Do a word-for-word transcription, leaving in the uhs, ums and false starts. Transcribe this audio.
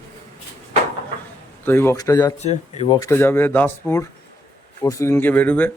তো এই বক্সটা যাচ্ছে, এই বক্সটা যাবে দাসপুর, পরশু দিনকে বেরোবে।